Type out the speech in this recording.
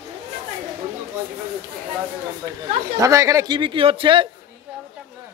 দাদা, এখানে কি বিক্রি হচ্ছে?